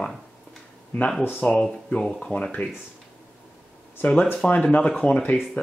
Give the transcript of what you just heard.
And that will solve your corner piece. So let's find another corner piece that